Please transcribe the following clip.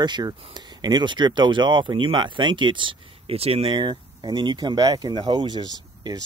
Pressure, and it'll strip those off, and you might think it's in there, and then you come back and the hose is